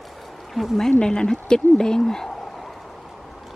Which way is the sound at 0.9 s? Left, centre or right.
Left.